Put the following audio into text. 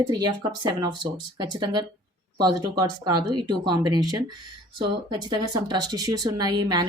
Three of Cups, Seven of Swords. ఖచ్చితంగా positive cards కాదు ఈ two combination. So ఖచ్చితంగా some trust issues ఉన్నాయి.